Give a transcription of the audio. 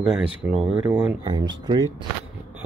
Guys, hello everyone, I'm Street.